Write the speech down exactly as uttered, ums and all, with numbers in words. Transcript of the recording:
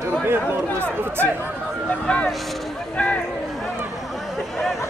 It'll be in blow the whistle.